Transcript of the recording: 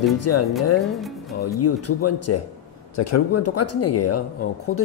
늘지 않는 이유 두 번째. 자, 결국은 똑같은 얘기예요. 코드.